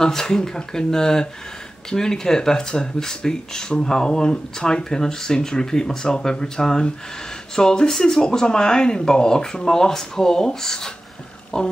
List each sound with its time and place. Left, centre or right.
0.0 s speech: centre